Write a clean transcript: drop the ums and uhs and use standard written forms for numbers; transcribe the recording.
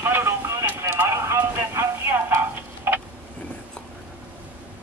06ですね、マルハンで滝屋さん。 In that corner.